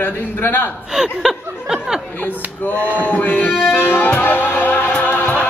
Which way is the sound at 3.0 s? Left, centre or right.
Left.